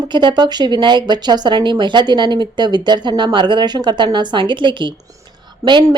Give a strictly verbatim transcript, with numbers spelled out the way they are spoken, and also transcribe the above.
मुख्याध्यापक श्री विनायक बच्छाव सरांनी महिला दिनानिमित्त विद्यार्थ्यांना मार्गदर्शन करताना सांगितले की मेन.